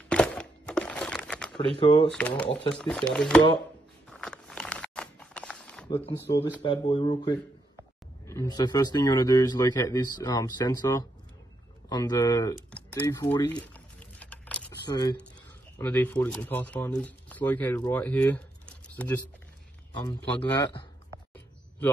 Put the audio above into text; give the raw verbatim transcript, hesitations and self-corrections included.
Pretty cool, so I'll test this out as well. Let's install this bad boy real quick. So first thing you want to do is locate this um, sensor on the D forty. So on the D forties and Pathfinders, it's located right here. So just unplug that. So